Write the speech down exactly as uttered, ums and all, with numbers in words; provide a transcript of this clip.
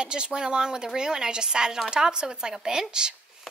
It just went along with the room, and I just sat it on top so it's like a bench.